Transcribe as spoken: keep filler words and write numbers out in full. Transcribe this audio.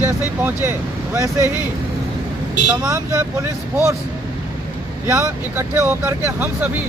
जैसे ही पहुंचे वैसे ही तमाम जो है पुलिस फोर्स यहाँ इकट्ठे होकर के हम सभी।